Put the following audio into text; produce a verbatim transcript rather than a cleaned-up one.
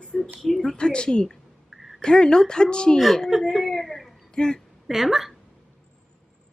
So cute. No touchy. Taryn, no touchy. Over there. Taryn. Mama?